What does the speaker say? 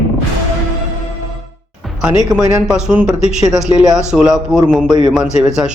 अनेक महिन्यांपासून प्रतीक्षेत असलेल्या सोलापूर मुंबई विमानसेवेचा.